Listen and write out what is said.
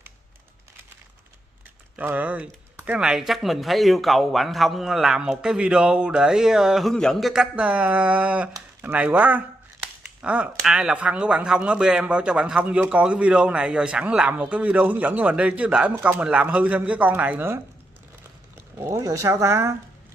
Trời ơi, cái này chắc mình phải yêu cầu bạn Thông làm một cái video để hướng dẫn cái cách này quá. Đó, ai là fan của bạn Thông á, BM vào cho bạn Thông vô coi cái video này rồi sẵn làm một cái video hướng dẫn cho mình đi, chứ để mất công mình làm hư thêm cái con này nữa. Ủa rồi sao ta?